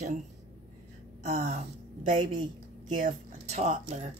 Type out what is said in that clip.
Baby gift toddler.